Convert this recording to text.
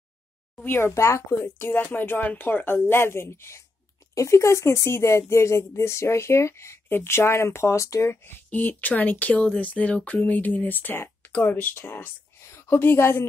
We are back with Do You Like My Drawing Part 11. If you guys can see that there's like this right here, a giant imposter trying to kill this little crewmate doing his garbage task. Hope you guys enjoy.